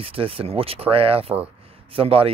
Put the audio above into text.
Priestess and witchcraft or somebody.